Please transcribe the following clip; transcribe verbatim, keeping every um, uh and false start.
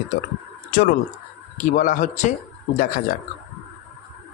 ভেতর। চলুন, কি বলা হচ্ছে দেখা যাক।